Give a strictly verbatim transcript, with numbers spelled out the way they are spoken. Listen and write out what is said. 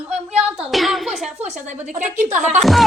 ইয়া অন্তর পয়সা পয়সা যাইব দেখে। কিন্তু।